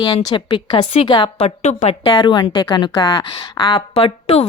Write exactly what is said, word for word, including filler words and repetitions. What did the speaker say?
అని చెప్పి కసిగా పట్టు పట్టారు అంటే కనుక ఆ పట్టు.